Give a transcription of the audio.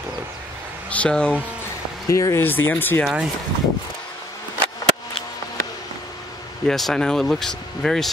So here is the MCI. Yes, I know it looks very